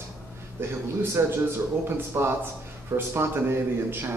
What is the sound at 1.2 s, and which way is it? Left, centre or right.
A man's voice, right.